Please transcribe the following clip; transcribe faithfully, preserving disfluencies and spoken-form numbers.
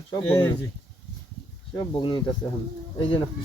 সব বগনি। এই যে। সব বগনি আছে এখন। এই যে না।